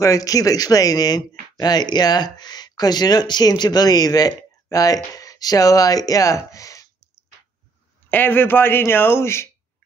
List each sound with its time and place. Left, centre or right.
0.0 s speech: left
8.1 s speech: left